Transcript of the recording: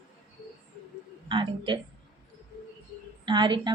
આ રીતે. આ રીતના.